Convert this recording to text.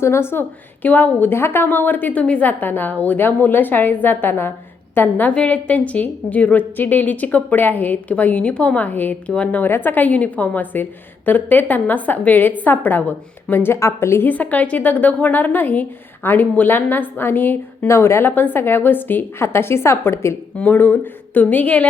असो किंवा उद्या कामावरती तुम्ही जाताना, उद्या मुलं शाळेत जाताना त्यांना वेळेत त्यांची जी रोजची डेलीची कपडे आहेत किंवा युनिफॉर्म आहेत किंवा नवऱ्याचा काही युनिफॉर्म असेल तर ते त्यांना वेळेत सापडावं. म्हणजे आपलीही सकाळची दगदग होणार नाही आणि मुलांना आणि नवऱ्याला पण सगळ्या गोष्टी हाताशी सापडतील. म्हणून तुम्ही गेल्या.